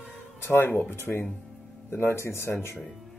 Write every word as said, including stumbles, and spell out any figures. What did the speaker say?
Time warp between the nineteenth century.